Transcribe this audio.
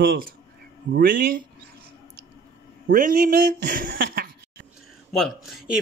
Really? Really, man? Well, if